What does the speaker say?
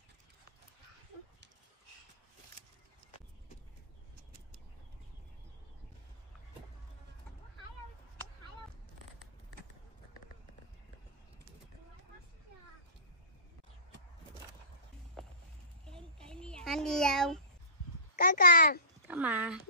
Anh đi đâu? Có con. Có mà.